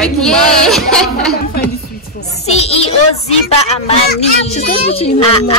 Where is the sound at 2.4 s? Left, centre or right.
Centre.